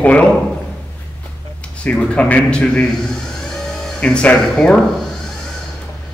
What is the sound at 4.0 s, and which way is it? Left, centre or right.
Speech, centre.